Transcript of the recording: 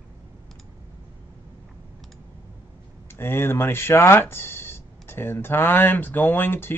And the money shot 10 times going to